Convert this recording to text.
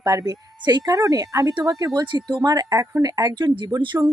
পারবে। সেই কারণে আমি তোমাকে বলছি, তোমার এখন একজন জীবনসঙ্গী।